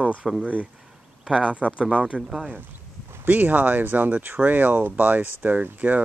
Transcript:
From the path up the mountain by it. Beehives on the trail by Stergos.